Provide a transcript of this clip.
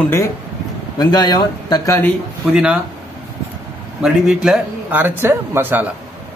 பூண்டு, வெங்காயம், தக்காளி, புதினா, மறுபடியும் வீட்டில் அரைச்ச மசாலா.